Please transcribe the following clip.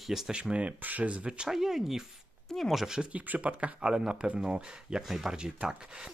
Jesteśmy przyzwyczajeni w nie może wszystkich przypadkach, ale na pewno jak najbardziej tak.